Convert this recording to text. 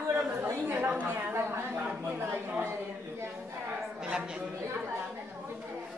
Mày làm vậy.